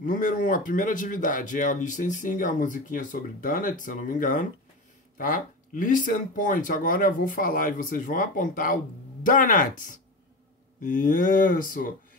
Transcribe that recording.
Número 1, a primeira atividade é a Listen Sing, a musiquinha sobre donuts, se eu não me engano, tá? Listen Point, agora eu vou falar e vocês vão apontar o donuts. Isso!